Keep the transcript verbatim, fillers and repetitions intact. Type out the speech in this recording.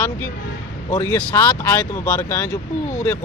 की और ये सात आयत मुबारक हैं जो पूरे।